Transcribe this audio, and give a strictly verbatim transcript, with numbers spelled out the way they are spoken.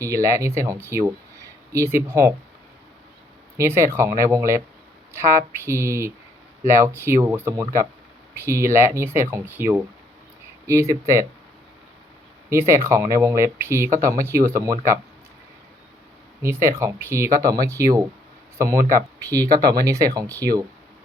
และนิเสธของ Q E สิบหก นิเสธของในวงเล็บถ้า P แล้ว Q สมมูลกับ P และนิเสธของ Q E สิบเจ็ด นิเสธของในวงเล็บ P ก็ต่อเมื่อ Q สมมูลกับ นิเสธของ P ก็ต่อเมื่อ Q สมมูลกับ P ก็ต่อเมื่อนิเสธของ Q.